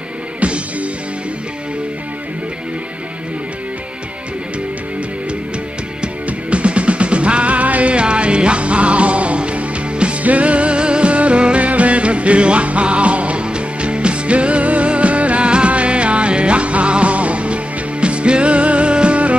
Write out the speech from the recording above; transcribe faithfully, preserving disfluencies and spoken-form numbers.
I, I, I, it's good living with you. It's good, I, I, I, it's good.